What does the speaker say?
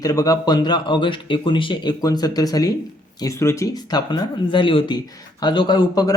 तर बघा, 15 ऑगस्ट 1969 साली इस्रोची स्थापना झाली होती. हा जो काही उपग्रह.